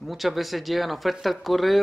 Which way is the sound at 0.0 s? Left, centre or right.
Centre.